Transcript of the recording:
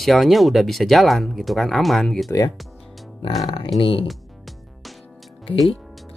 Inisialnya udah bisa jalan gitu kan, aman gitu ya. Nah, ini. Oke.